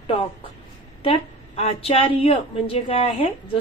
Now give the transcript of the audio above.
Talk. तर आचार्य म्हणजे काय आहे?